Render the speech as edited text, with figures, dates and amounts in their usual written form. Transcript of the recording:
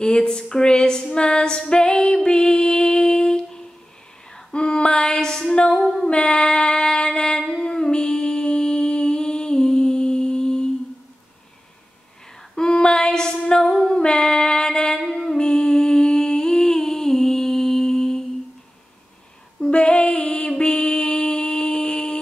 It's Christmas, baby, my snowman and me. My snowman and me, baby.